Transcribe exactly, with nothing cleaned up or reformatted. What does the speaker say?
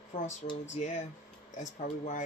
Crossroads, yeah. That's probably why.